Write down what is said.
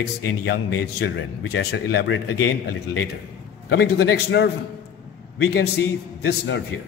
In young male children, which I shall elaborate again a little later. Coming to the next nerve, we can see this nerve here.